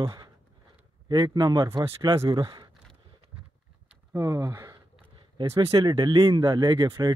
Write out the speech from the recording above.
Ek number first class Guru. Especially ಡೆಲ್ಲಿಯಿಂದ ಲೇಗೆ flight.